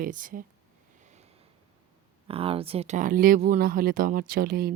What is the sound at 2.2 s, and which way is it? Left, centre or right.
Speech, right.